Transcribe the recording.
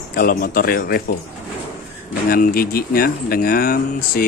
Kalau motor Revo dengan giginya, dengan si